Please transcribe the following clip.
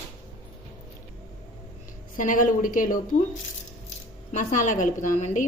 శనగలు ఉడికేలోపు మసాలా కలుపుదామండి.